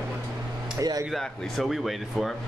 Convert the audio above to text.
Yeah, exactly. So we waited for him.